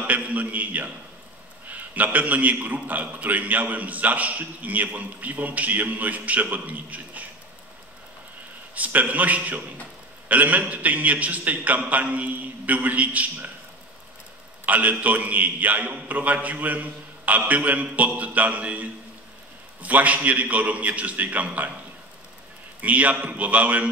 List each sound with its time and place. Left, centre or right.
0.0 s a man's voice: right
8.7 s a man's voice: right
14.7 s a man's voice: right
22.8 s a man's voice: right